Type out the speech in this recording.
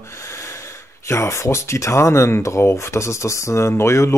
ja, Frosttitanen drauf. Das ist das neue